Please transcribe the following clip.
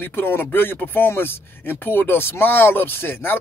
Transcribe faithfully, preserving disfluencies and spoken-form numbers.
He put on a brilliant performance and pulled a small upset. Not